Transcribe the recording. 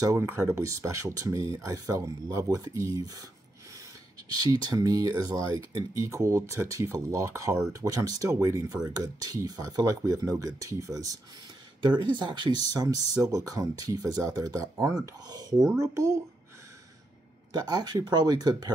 So incredibly special to me. I fell in love with Eve. She, to me, is like an equal to Tifa Lockhart, which I'm still waiting for a good Tifa. I feel like we have no good Tifas. There is actually some silicone Tifas out there that aren't horrible, that actually probably could pair.